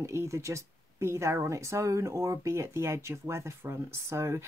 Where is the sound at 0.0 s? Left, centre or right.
Right.